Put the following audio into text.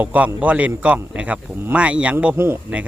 กล้องบ่เล่นกล้องนะครับ ผมมาอีหยังบ่ฮู้นะ